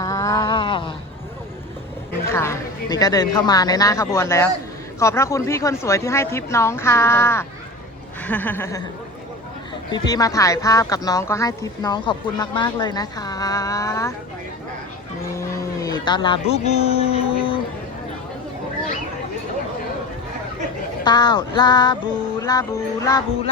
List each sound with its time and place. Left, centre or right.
0.0 s a sound: centre
2.2 s speech: centre
9.9 s speech: centre
15.4 s a man's voice: centre
21.0 s speech: centre